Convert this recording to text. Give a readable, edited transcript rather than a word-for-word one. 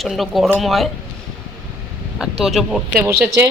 প্রচণ্ড গরম হয়। আর তোজো পড়তে বসেছে।